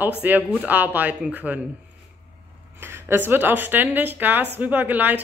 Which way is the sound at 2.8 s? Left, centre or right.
Centre.